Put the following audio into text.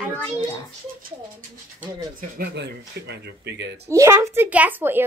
I'm not going to that don't even fit round your big head. You have to guess what you're.